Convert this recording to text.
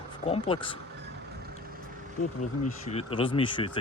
В комплекс. Тут розміщується.